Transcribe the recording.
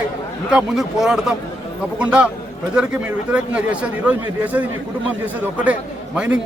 ఇంకా ముందుకు పోరాడతాం తప్పకుండా. ప్రజలకి మీరు వ్యతిరేకంగా చేసేది, ఈరోజు మీరు చేసేది, మీ కుటుంబం చేసేది ఒక్కటే, మైనింగ్.